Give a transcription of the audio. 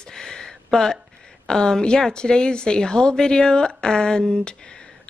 But yeah, today is a haul video, and